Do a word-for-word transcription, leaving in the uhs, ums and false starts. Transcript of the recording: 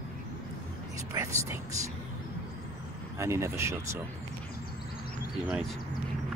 His breath stinks. And he never shuts up. See you, mate.